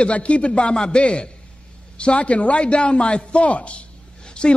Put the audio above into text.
I keep it by my bed so I can write down my thoughts. See,